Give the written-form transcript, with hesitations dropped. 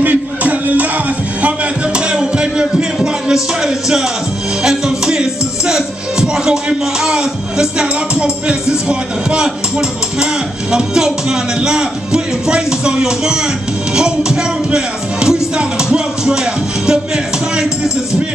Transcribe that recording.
Me from telling lies. I'm at the play with paper and pen plotting to strategize. As I'm seeing success sparkle in my eyes. The style I profess is hard to find, one of a kind. I'm dope line to line, putting phrases on your mind. Whole paragraphs, freestyling rough draft. The mad scientist is spitting.